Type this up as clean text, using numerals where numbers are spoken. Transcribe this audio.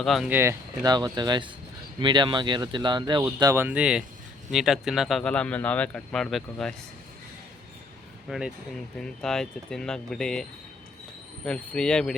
ಹಂಗೆ ಇದಾಗುತ್ತೆ guys, medium ಆಗಿ ಇರುತ್ತಿಲ್ಲ ಅಂದರೆ ಉದ್ದ ಬಂದು ನೀಟಾಗಿ ತಿನ್ನೋಕ್ಕಾಗಲ್ಲ. ಆಮೇಲೆ ನಾವೇ ಕಟ್ ಮಾಡಬೇಕು ಗಾಯ್ಸ್. ನೋಡಿ, ಹಿಂಗೆ ತಿಂತಾಯ್ತು, ತಿನ್ನಕ್ಕೆ ಬಿಡಿ, ಆಮೇಲೆ ಫ್ರೀಯಾಗಿ ಬಿಡಿ.